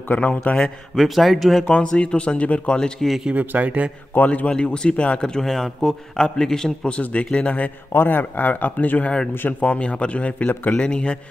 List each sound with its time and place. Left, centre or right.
0.1 s speech: left
0.9 s speech: centre
1.7 s speech: left
3.3 s speech: right
4.1 s a man's voice: left
4.5 s speech: centre
5.2 s a man's voice: centre
6.9 s speech: left
7.9 s speech: left
10.5 s speech: left
10.8 s speech: left